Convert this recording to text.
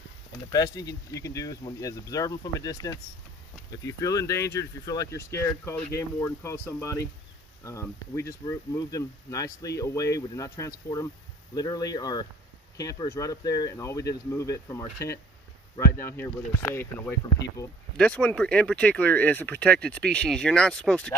And the best thing you can do is observe them from a distance. If you feel endangered, if you feel like you're scared, call the game warden, call somebody. We just moved them nicely away. We did not transport them. Literally, our camper is right up there, and all we did is move it from our tent right down here where they're safe and away from people. This one in particular is a protected species. You're not supposed to